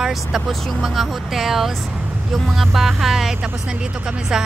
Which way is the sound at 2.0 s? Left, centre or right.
Centre.